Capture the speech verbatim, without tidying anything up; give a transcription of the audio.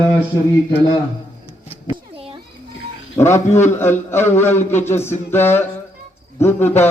Şerike leh. Rabiul Evvel gecesinde bu mübarek.